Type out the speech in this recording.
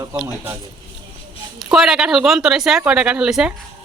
কম হইতো আগে। কয়টা কাঁঠাল গন্ত রয়েছে, কয়টা কাঁঠাল হয়েছে?